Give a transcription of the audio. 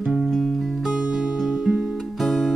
(no speech)